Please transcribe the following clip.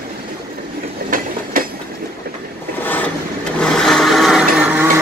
(no speech)